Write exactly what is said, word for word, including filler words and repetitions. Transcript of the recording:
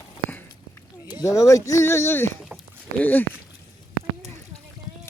দেখা যায় কি এই, এই, এই, এই।